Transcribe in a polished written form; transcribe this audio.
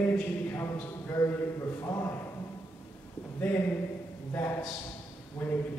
Energy becomes very refined, then that's when it